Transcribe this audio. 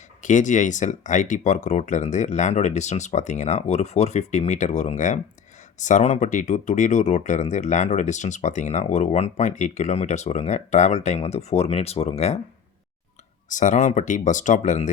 KGISL IT park ரோட்லேருந்து லேண்டோட distance பார்த்தீங்கன்னா ஒரு 450 மீட்டர் வருங்க. சரவணம்பட்டி டு துடியலூர் ரோட்லேருந்து லேண்டோட டிஸ்டன்ஸ் பார்த்தீங்கன்னா ஒரு 1.8 கிலோமீட்டர்ஸ் வருங்க. ட்ராவல் டைம் வந்து 4 மினிட்ஸ் வருங்க. சரவணம்பட்டி பஸ் ஸ்டாப்லேருந்து.